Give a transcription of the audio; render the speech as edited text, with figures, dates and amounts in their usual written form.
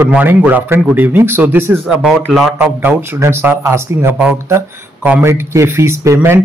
Good morning, good afternoon, good evening. So this is about lot of doubt students are asking about the COMEDK fees payment.